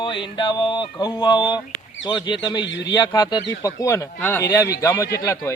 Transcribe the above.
ઈંડા વાવો, ઘઉં વાવો, તો જે તમે યુરિયા ખાતરથી પકવો ને એરિયા વીઘામાં કેટલા થાય?